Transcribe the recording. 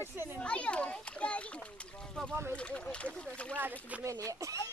But Mama, it took us a while just to get them in there.